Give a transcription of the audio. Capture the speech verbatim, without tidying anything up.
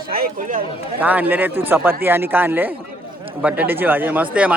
काय आणले रे तू? चपाती आणि काय आणले? बटाट्याची भाजी. मस्त आहे.